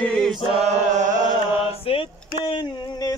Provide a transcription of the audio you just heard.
ست.